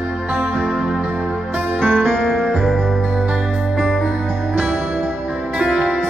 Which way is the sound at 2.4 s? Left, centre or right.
Centre.